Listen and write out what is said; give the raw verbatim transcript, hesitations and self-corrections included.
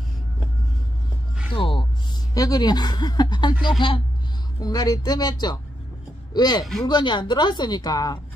또 해그리는 한동안 공갈이 뜸했죠. 왜? 물건이 안 들어왔으니까.